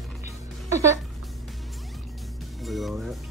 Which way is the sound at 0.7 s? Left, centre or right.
Centre.